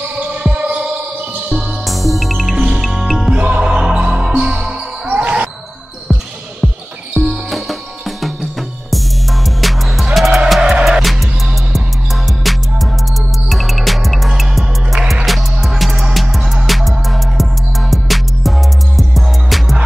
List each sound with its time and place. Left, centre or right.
0.4 s basketball bounce: right
1.5 s music: centre
3.3 s music: right
3.6 s music: centre
5.0 s music: right
6.6 s basketball bounce: centre
7.2 s music: centre